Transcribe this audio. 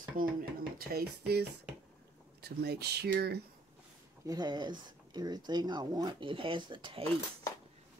Spoon, and I'm going to taste this to make sure it has everything I want. It has the taste.